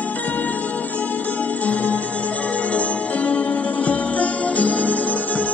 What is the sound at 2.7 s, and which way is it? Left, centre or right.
Music, left.